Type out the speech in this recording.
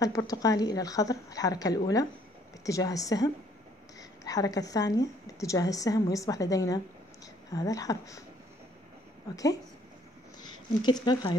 البرتقالي إلى الخضر، الحركة الأولى باتجاه السهم، الحركة الثانية باتجاه السهم، ويصبح لدينا هذا الحرف. Okay، نكتبه بهاي.